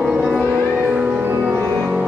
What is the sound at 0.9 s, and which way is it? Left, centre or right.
Music, centre.